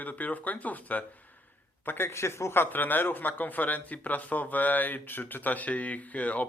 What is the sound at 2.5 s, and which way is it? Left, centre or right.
Speech, left.